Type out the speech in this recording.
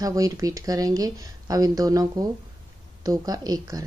था वही रिपीट करेंगे। अब इन दोनों को 2 का 1 कर।